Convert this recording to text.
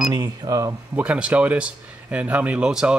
What kind of scale it is and how many load cell.